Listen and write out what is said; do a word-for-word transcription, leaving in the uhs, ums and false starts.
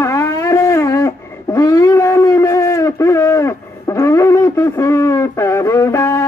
हैं, जीवन में क्यों जुल्म किसी पर।